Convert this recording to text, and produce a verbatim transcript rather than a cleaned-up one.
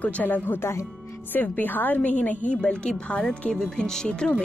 कुछ अलग होता है। सिर्फ बिहार में ही नहीं बल्कि भारत के विभिन्न क्षेत्रों में।